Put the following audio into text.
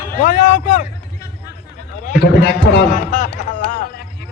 এখান থেকে একটা রান।